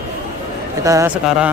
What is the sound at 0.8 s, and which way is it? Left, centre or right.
Speech, centre.